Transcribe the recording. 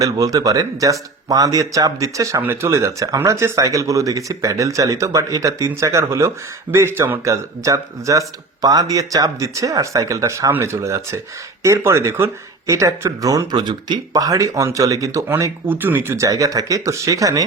বলতে পারেন, জাস্ট পা দিয়ে চাপ দিচ্ছে, সামনে চলে যাচ্ছে। আমরা যে সাইকেলগুলো দেখেছি প্যাডেল চালিত, বাট এটা তিন চাকার হলেও বেশ চমৎকার, জাস্ট পা দিয়ে চাপ দিচ্ছে আর সাইকেলটা সামনে চলে যাচ্ছে। এরপরে দেখুন, এটা একটা ড্রোন প্রযুক্তি। পাহাড়ি অঞ্চলে কিন্তু অনেক উঁচু নিচু জায়গা থাকে, তো সেখানে।